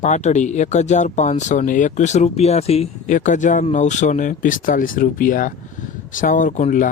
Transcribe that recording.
પાટડી 1521 રૂપિયાથી 1945 રૂપિયા. સાવરકુંડલા.